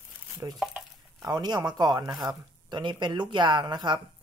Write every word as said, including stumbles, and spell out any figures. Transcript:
โดย เอานี้ออกมาก่อนนะครับ ตัวนี้เป็นลูกยางนะครับ